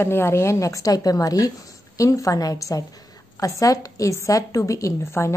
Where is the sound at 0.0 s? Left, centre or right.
Left.